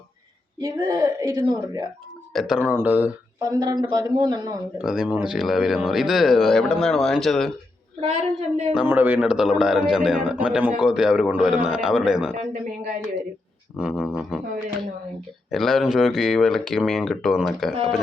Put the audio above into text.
ഇത് 200 രൂപ. എത്ര എണ്ണം ഉണ്ട് അത്? 12 13 എണ്ണം ഉണ്ട്. 13 ശീല 200. ഇത് എവിടെ നിന്നാണ് വാങ്ങിച്ചത്? പ്ടാരം ചന്തയിൽ. നമ്മുടെ വീടിന്റെ അടുത്തുള്ള പ്ടാരം ചന്തയിൽ നിന്ന്. മറ്റേ മുക്കോത്തി അവർ കൊണ്ടുവരുന്ന അവരുടെ നിന്ന്. രണ്ട് മീൻകാരി വരും, അവരെ നിന്ന് വാങ്ങിക്കും. എല്ലാവരും ചോദിക്കും ഈ വിലയ്ക്ക് മീൻ കിട്ടുമെന്നൊക്കെ. അപ്പം.